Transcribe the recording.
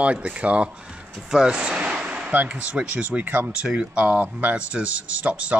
The car. The first bank of switches we come to are Mazda's stop-start.